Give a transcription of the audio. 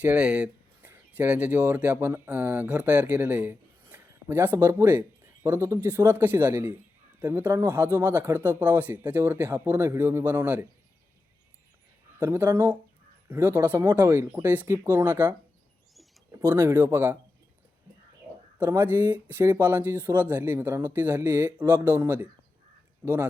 शेळ्या आहेत, शेळ्यांच्या जीवावरती आपण घर तयार केलेलं आहे, म्हणजे असं भरपूर आहे. परंतु तुमची सुरुवात कशी झालेली आहे? तर मित्रांनो, हा जो माझा खडतर प्रवास आहे त्याच्यावरती हा पूर्ण व्हिडिओ मी बनवणार आहे. तर मित्रांनो, व्हिडिओ थोडासा मोठा होईल, कुठेही स्किप करू नका, पूर्ण व्हिडिओ बघा. तर माझी शेळीपालनाची जी सुरुवात झाली मित्रांनो, ती झाली आहे लॉकडाऊनमध्ये. दोन